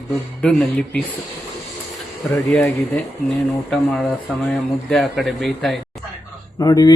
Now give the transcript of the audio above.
ದೊಡ್ಡ ನಲ್ಲಿ ಪೀಸ್ ರೆಡಿಯಾಗಿದೆ. ಇನ್ನೇನು ಊಟ ಮಾಡೋ ಸಮಯ. ಮುದ್ದೆ ಆ ಕಡೆ ಬೇಯ್ತಾ ಇದೆ ನೋಡಿ.